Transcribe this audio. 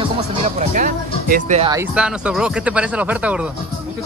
Cómo se mira por acá. Ahí está nuestro bro. ¿Qué te parece la oferta, gordo?